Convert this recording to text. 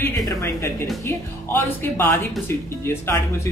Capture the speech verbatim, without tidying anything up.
Determine करके रखिए और उसके बाद ही प्रोसीड कीजिए। स्टार्टिंग में।